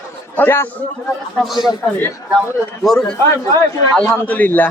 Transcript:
যা। গরু আলহামদুলিল্লাহ।